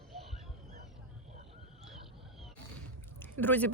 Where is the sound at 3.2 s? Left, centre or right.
Centre.